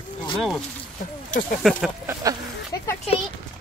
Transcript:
Trick or treat.